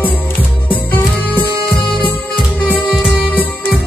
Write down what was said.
(no speech)